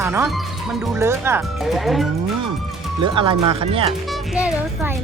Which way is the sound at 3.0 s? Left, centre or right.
Centre.